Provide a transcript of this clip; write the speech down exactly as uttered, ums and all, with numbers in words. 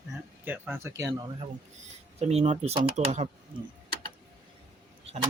นะฮะแกะฝาสแกนออกนะครับผม จะมีน็อตอยู่สองตัวครับ ขัน